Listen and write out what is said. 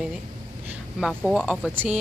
My 4 off of 10.